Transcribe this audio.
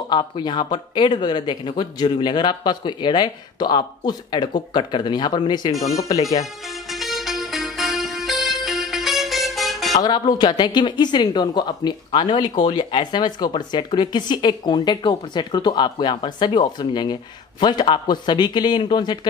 आपको यहाँ पर एड वगैरह देखने को जरूर मिलेगा। अगर आपके पास कोई एड आए तो आप उस एड को कट कर देना। यहाँ पर मैंने इस रिंगटोन को प्ले किया। अगर आप लोग चाहते हैं कि मैं इस रिंगटोन को अपनी आने वाली कॉल या SMS के ऊपर सेट करूँ या किसी एक कॉन्टैक्ट के ऊपर सेट करूँ, तो आपको यहाँ पर सभी ऑप्शन मिल जाएंगे। फर्स्ट आपको सभी के लिए रिंगटोन सेट।